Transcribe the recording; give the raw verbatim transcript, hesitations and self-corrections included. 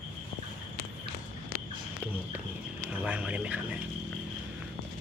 ตุมุตมิมาวางไว้ได้ไหมครับเนี่ย